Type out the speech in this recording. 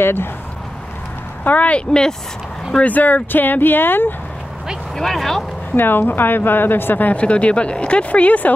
All right, Miss Reserve Champion. Wait, you want to help? No, I have other stuff I have to go do, but good for you,